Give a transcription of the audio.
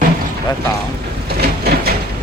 เบอร์2